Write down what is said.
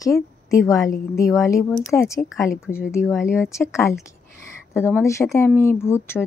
দিওয়ালি, দিওয়ালি বলতে আছে কালী পুজো, দিওয়ালি হচ্ছে কালকে। তো তোমাদের সাথে আমি ভূত।